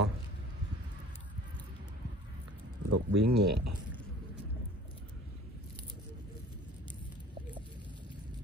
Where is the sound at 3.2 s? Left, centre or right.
Right.